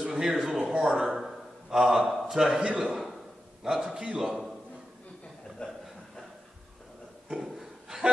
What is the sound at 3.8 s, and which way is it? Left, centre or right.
Speech, centre.